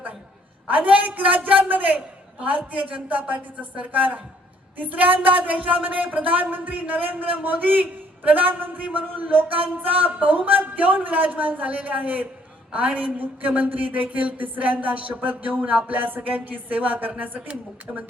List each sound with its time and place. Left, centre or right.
0.7 s speech: right
15.9 s a woman's voice: right